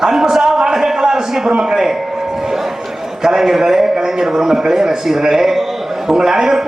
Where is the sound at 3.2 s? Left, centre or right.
Centre.